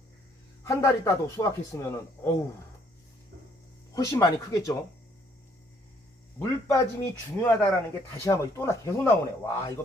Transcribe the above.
한 달 있다 또 수확했으면은 어우 훨씬 많이 크겠죠. 물 빠짐이 중요하다라는 게 다시 한번 또 계속 나오네. 와, 이거.